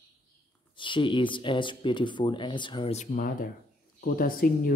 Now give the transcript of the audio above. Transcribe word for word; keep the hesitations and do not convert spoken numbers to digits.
She is as beautiful as her mother. Cô ta xinh như.